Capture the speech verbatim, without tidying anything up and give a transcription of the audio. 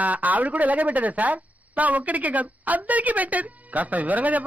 ఆవిడ కూడా ఇలాగే పెట్టేదా సార్? నా ఒక్కడికే కాదు, అందరికీ పెట్టేది. కాస్త వివరంగా చెప్ప.